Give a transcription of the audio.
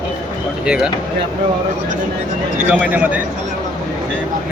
हे का? एका महिन्यामध्ये हे.